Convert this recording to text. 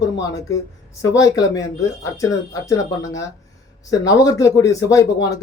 பெருமானுக்கு செவ்வாய்க்கிழமை அன்று அர்ச்சனை பண்ணுங்க. நவகிரகத்தில் கூடிய செவ்வாய் பகவானுக்கு.